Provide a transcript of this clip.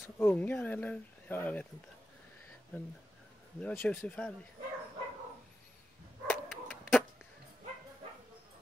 Ungar eller? Ja, jag vet inte. Men det var tjusig färg.